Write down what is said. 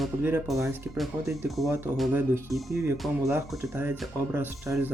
На подвір'я Поланські приходить дикуватого виду хіпі, в якому легко читається образ Чарльза.